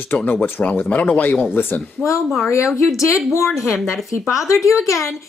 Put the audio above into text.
Just don't know what's wrong with him. I don't know why he won't listen. Well, Mario, you did warn him that if he bothered you again,